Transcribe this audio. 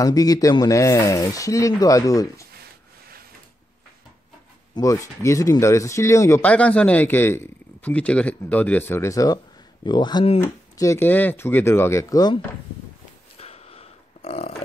장비이기 때문에 실링도 아주 뭐 예술입니다. 그래서 실링은 요 빨간 선에 이렇게 분기잭을 넣어드렸어요. 그래서 요 한 잭에 두 개 들어가게끔.